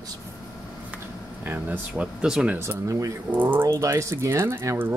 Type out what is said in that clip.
And that's what this one is. And then we roll dice again, and we roll.